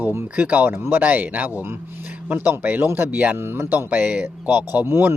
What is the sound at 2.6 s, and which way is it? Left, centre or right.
Speech, right.